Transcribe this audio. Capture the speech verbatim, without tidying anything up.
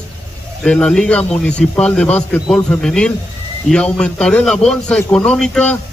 De la Liga Municipal de Básquetbol Femenil y aumentaré la bolsa económica.